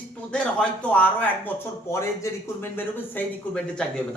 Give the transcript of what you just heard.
তোদের হয়তো আরো এক বছর পরে যে রিক্রুটমেন্ট বেরোবে সেই রিক্রুটমেন্টে চাকরি হবে।